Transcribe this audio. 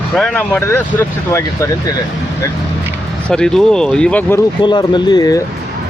ಪ್ರಯಾಣ ಮಾಡಿದರೆ ಸುರಕ್ಷಿತವಾಗಿರ್ತಾರೆ ಅಂತ ಹೇಳಿ ಹೇಳ್ತೀನಿ. ಸರ್, ಇದು ಇವಾಗವರೆಗೂ ಕೋಲಾರನಲ್ಲಿ.